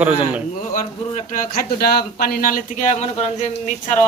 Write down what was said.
করার জন্য। ওর গরুর একটা খাদ্যটা পানি নালে থেকে মনে করেন যে মিক্সার।